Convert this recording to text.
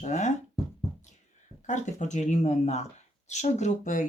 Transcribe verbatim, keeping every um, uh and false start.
Karty podzielimy na trzy grupy.